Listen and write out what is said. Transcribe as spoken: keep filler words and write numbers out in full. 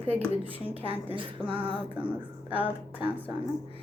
Gibi düşün kendiniz bunu aldığınız, aldıktan sonra.